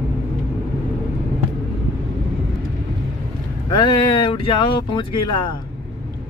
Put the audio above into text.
अरे उठ जाओ, पहुंच गईला।